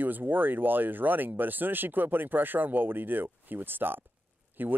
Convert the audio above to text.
He was worried while he was running, but as soon as she quit putting pressure on, what would he do? He would stop. He wouldn't.